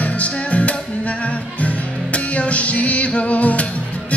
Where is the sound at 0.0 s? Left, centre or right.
Left.